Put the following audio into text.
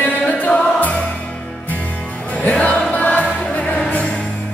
In the door, held by command.